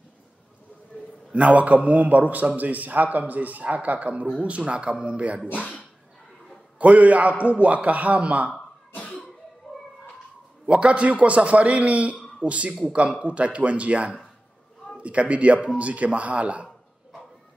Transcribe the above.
Na wakamuomba ruksa mzee Isihaka, mzee Isihaka akamruhusu na akamwombea dua. Kwa hiyo Yakubu akahama. Wakati yuko safarini, usiku ukamkuta akiwa njiani, ikabidi apumzike mahala.